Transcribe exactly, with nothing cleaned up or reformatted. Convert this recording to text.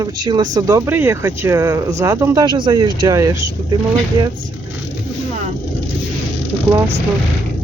Навчилася добре їхати, задом даже заїжджаєш, то ти молодець. Мам. То класно.